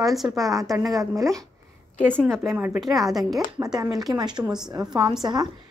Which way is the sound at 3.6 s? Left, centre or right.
Centre.